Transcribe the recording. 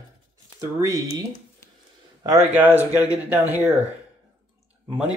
3. All right, guys, we got to get it down here. Money.